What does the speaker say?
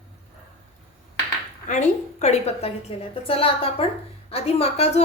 आणि कढीपत्ता घेतलेला आहे. तर चला आता आपण आधी मका जो